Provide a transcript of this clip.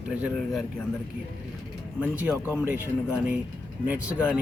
Treasurer గారికి అందరికీ మంచి అకామిడేషన్ కానీ, నెట్స్ కానీ.